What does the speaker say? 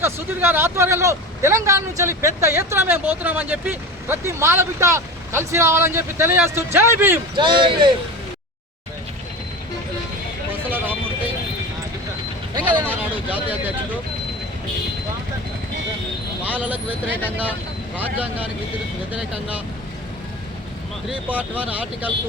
సుధీర్ గారి ఆధ్వర్యంలో తెలంగాణ నుంచి పెద్ద ఎత్తున మేము పోతున్నామని చెప్పి ప్రతి మాలబిడ్డ కలిసి రావాలని చెప్పి తెలియజేస్తూ జై భీమ్, జై భీమ్. కొసల రామ్మూర్తి, మాలమహానాడు జాతీయ అధ్యక్షుడు. మాలలకు వ్యతిరేకంగా, రాజ్యాంగానికి వ్యతిరేకంగా 3.1 ఆర్టికల్కు.